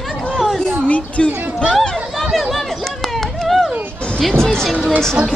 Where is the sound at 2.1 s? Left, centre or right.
Centre.